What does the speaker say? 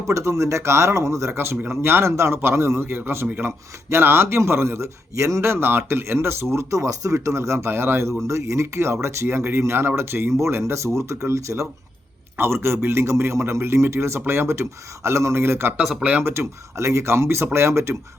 പ്പെടുത്തുന്നതിന്റെ കാരണമൊന്ന് തിരക്കാൻ ശ്രമിക്കണം. ഞാൻ എന്താണ് പറഞ്ഞതെന്ന് കേൾക്കാൻ ശ്രമിക്കണം. ഞാൻ ആദ്യം പറഞ്ഞത്, എന്റെ നാട്ടിൽ എന്റെ സുഹൃത്ത് വസ്തു വിട്ടു നൽകാൻ തയ്യാറായതുകൊണ്ട് എനിക്ക് അവിടെ ചെയ്യാൻ കഴിയും. ഞാൻ അവിടെ ചെയ്യുമ്പോൾ എന്റെ സുഹൃത്തുക്കളിൽ ചിലർ അവർക്ക് ബിൽഡിംഗ് കമ്പനി മറ്റേ building material supply ചെയ്യാൻ പറ്റും, അല്ലെന്നുണ്ടെങ്കിൽ കട്ട സപ്ലൈ ചെയ്യാൻ പറ്റും, അല്ലെങ്കിൽ കമ്പി സപ്ലൈ ചെയ്യാൻ പറ്റും.